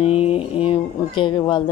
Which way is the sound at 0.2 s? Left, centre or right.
Left.